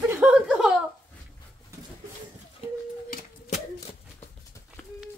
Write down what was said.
Coco.